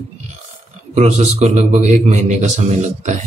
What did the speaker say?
Process को लगभग 1 महीने का समय लगता है।